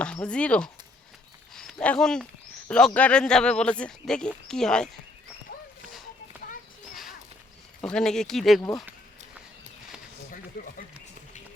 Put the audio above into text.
Zero. এখন rock garden যাবে বলেছে, দেখি কি হয়, ওখানে গিয়ে কি দেখবো।